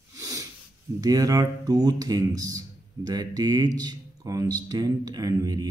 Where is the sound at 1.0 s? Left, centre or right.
Centre.